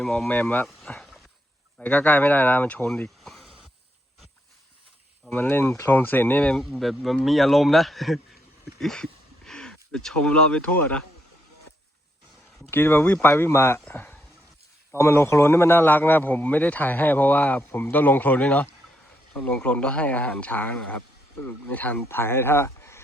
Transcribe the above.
มอมแมมครับ ไปใกล้ๆไม่ได้นะมันชนอีก มันเล่นโคลนเสร็จนี่แบบมันมีอารมณ์นะ ไปชมเราไปทั่วนะ เมื่อกี้มาวิ่งไปวิ่งมา ตอนมันลงโคลนนี่มันน่ารักนะผมไม่ได้ถ่ายให้เพราะว่าผมต้องลงโคลนด้วยเนาะ ต้องลงโคลนต้องให้อาหารช้างนะครับไม่ทันถ่ายให้ถ้า